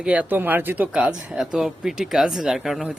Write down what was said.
এত মার্জিত কাজ, এত প্রিটি কাজ, যার কারণে হয়তো।